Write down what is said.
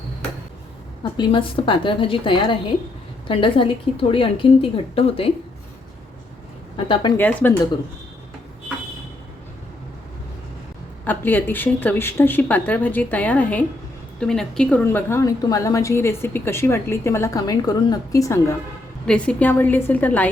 आपली मस्त पातळ भाजी तयार आहे. थंड झाली की थोडी आणखीन ती घट्ट होते. आता आपण गॅस बंद करू. आपली अतिशय चविष्ट अशी पातळ भाजी तयार आहे. तुम्ही नक्की करून बघा आणि तुम्हाला माझी ही रेसिपी कशी वाटली ते मला कमेंट करून नक्की सांगा. रेसिपी आवडली असेल तर लाईक.